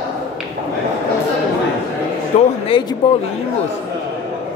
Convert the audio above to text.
Torneio de bolinho, moço.